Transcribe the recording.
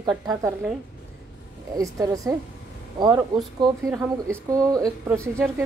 इकट्ठा कर लें इस तरह से, और उसको फिर हम इसको एक प्रोसीजर के।